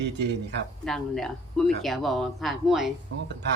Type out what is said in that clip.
ดีเจนี่ครับ ดังแล้วมันมีแขวบอกภาคมวย โอ้เป็นภา